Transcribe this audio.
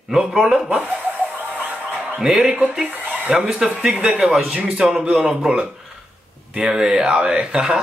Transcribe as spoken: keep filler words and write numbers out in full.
Нов бролер, what? Не е Рико Тик? Ја мислев Тик дека е важи ми се оно било нов бролер. Деве, абе.